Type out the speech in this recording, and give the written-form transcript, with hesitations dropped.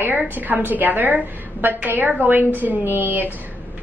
To come together, but they are going to need